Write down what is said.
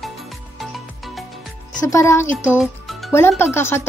Sa paraang ito, walang pagkakataon.